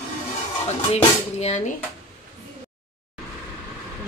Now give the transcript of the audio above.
पक गई मेरी बिरयानी।